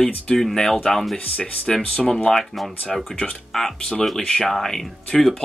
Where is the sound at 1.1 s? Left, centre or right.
Left.